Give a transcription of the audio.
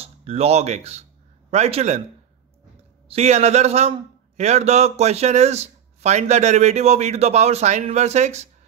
Log x. Right, children? See another sum. Here the question is find the derivative of e to the power sine inverse x.